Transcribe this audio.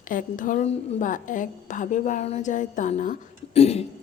এক ধরন বা একভাবে বানানো যায় তা না।